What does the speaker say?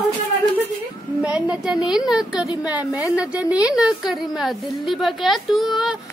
मैं न जाने न करी मैं न जाने न करी मैं दिल्ली बगे तू।